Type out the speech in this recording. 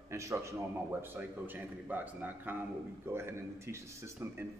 instruction on my website, coachanthonyboxing.com, where we go ahead and we teach the system in